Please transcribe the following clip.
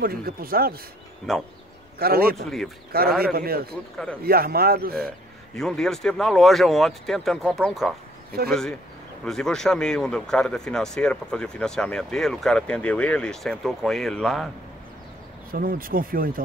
De encapuzados? Não. Todos Cara limpa. Livre. Cara limpa mesmo. Tudo cara limpa. E armados. É. E um deles esteve na loja ontem tentando comprar um carro. Inclusive eu chamei o cara da financeira para fazer o financiamento dele, o cara atendeu ele, sentou com ele lá. O senhor não desconfiou então?